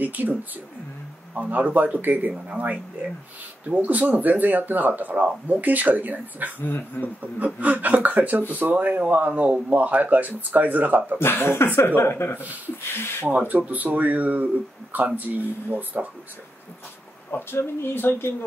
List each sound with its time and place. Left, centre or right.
0.0 s speech: right
7.0 s speech: left
7.3 s speech: right
11.1 s speech: left
12.0 s speech: left
12.4 s speech: right
12.8 s speech: left
13.4 s speech: right
17.3 s speech: left